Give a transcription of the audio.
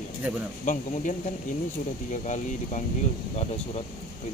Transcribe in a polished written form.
Tidak benar. Bang, kemudian kan ini sudah 3 kali dipanggil, ada surat.